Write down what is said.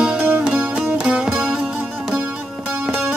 (no speech)